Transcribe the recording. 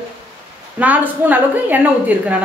4 spoon அளவுக்கு எண்ணெய் ஊற்றிருக்கேன் நான்.